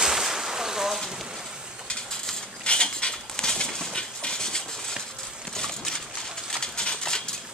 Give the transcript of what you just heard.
That was awesome.